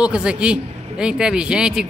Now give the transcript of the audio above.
Lucas aqui é inteligente.